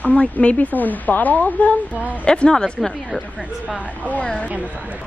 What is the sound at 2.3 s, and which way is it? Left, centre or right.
Speech, centre.